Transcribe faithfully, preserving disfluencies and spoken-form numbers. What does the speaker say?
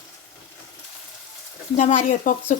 இந்த மாதிரி ஒரு பாக்ஸு.